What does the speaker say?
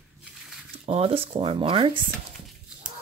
All the score marks.